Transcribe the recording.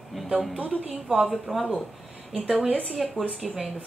Então, tudo que envolve para um aluno. Então, esse recurso que vem do